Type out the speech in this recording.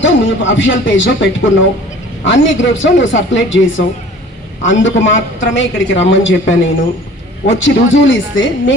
నీ అఫీషియల్ పేజ్లో పెట్టుకున్నావు, అన్ని గ్రూప్స్లో నువ్వు సర్క్యులేట్ చేసావు. అందుకు మాత్రమే ఇక్కడికి రమ్మని చెప్పాను నేను. వచ్చి రుజువులు ఇస్తే.